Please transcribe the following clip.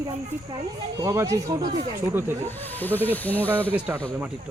কিরম কি প্রাইস? টব আছে ছোট থেকে। ছোটো থেকে 15 টাকা থেকে স্টার্ট হবে মাটির টব।